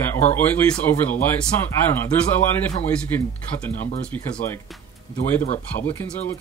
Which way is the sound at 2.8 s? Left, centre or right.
Centre.